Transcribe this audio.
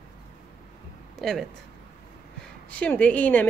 Evet. Şimdi iğnemi